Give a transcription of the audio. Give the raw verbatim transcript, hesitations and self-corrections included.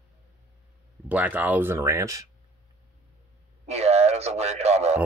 Black olives and ranch? Yeah, it was a weird combo. Oh.